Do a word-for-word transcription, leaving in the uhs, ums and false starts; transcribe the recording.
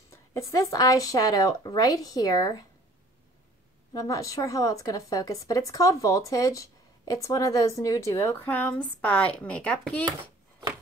It's this eyeshadow right here. And I'm not sure how well it's gonna focus, but it's called Voltage. It's one of those new duochromes by Makeup Geek.